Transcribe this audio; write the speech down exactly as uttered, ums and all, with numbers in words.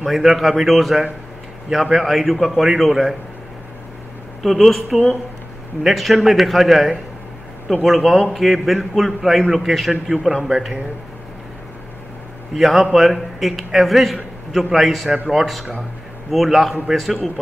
महिंद्रा का मीडोज़ है, यहाँ पे आईडू का कॉरिडोर है। तो दोस्तों नेटशेल में देखा जाए तो गुड़गांव के बिल्कुल प्राइम लोकेशन के ऊपर हम बैठे हैं। यहाँ पर एक एवरेज जो प्राइस है प्लॉट्स का वो लाख रुपए से ऊपर।